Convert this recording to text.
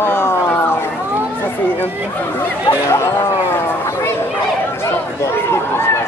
Ça c'est un.